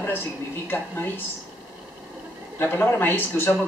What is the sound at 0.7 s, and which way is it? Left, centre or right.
Speech, left.